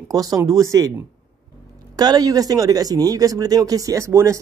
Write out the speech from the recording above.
02 sen. Kalau you guys tengok dekat sini, you guys boleh tengok KCS bonus.